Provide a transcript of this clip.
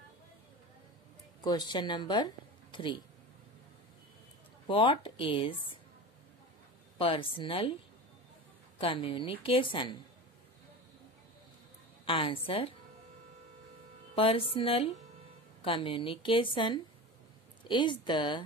Question number 3. What is personal communication? Answer. Personal communication is the